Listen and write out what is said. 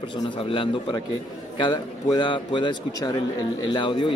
Personas hablando para que cada pueda escuchar el audio.